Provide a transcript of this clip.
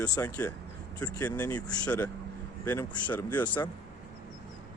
Diyorsan ki Türkiye'nin en iyi kuşları benim kuşlarım diyorsan.